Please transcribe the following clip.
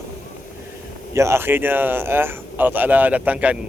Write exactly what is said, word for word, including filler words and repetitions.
Yang akhirnya eh, Allah Ta'ala datangkan.